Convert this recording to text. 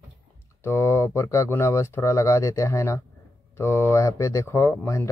तो ऊपर का गुना बस थोड़ा लगा देते हैं ना। तो यहाँ पे देखो महिंद्रा।